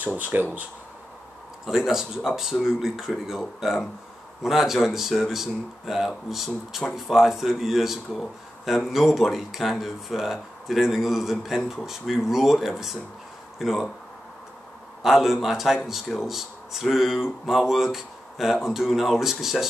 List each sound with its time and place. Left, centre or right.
0.0 s speech: right
1.7 s speech: centre
15.0 s speech: centre